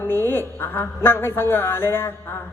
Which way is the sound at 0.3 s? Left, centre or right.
Left.